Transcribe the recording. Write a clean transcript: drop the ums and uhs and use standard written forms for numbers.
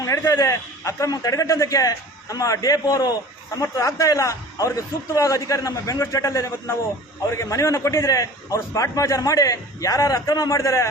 ನಡೀತಾ ಇದೆ. ಅಕ್ರಮ ತಡೆಗಟ್ಟೋದಕ್ಕೆ ನಮ್ಮ DFO ಅವರು ಸಮರ್ಥ ಆಗ್ತಾ ಇಲ್ಲ. ಅವರಿಗೆ ಸೂಕ್ತವಾದ ಅಧಿಕಾರಿ ನಮ್ಮ ಬೆಂಗಳೂರು ಸ್ಟೇಟಲ್ಲಿ ಇವತ್ತು ನಾವು ಅವರಿಗೆ ಮನವಿಯನ್ನು ಕೊಟ್ಟಿದ್ರೆ, ಅವರು ಸ್ಪಾಟ್ ಮಹಜರ್ ಮಾಡಿ ಯಾರು ಅಕ್ರಮ ಮಾಡಿದ್ದಾರೆ.